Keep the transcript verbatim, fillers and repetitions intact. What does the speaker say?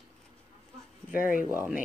Very well made.